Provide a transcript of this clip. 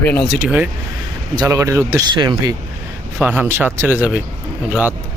নলছিটি হয়ে ঝালকাঠির উদ্দেশ্যে এমভি ফারহান 7 ছেড়ে যাবে রাত।